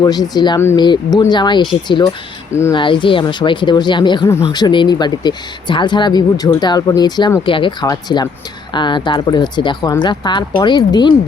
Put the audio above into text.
বসেছিলাম, মেয়ে বোন জামাই এসেছিলো। এই যে আমরা সবাই খেতে বসেছি, আমি এখনও মাংস নিইনি বাটিতে, ঝাল ছাড়া বিভুর ঝোলটা অল্প নিয়েছিলাম, ওকে আগে খাওয়াচ্ছিলাম। তারপরে হচ্ছে দেখো আমরা তারপরের দিন।